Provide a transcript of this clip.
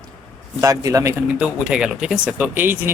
দাগ দিলাম, এখানে কিন্তু উঠে গেল, ঠিক আছে। তো এই জিনিস।